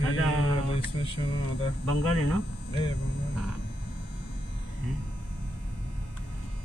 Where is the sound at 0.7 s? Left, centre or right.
Centre.